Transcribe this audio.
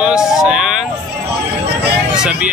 Ayan. Sa